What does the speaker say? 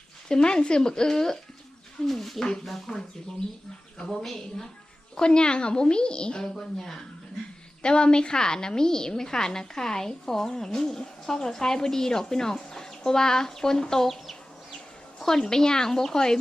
ซื้อมันซื้อบักอื้อมันกิน คิดว่าคนสิบ่มีก็บ่มีอีกเนาะ คนย่างค่ะบ่มี เออคนย่าง แต่ว่าไม่ขาดนะมีไม่ขาดนะขายของนะมีเขาก็ขายบ่ดีดอกพี่น้อง เพราะว่าฝนตก คนไปย่างบ่ค่อย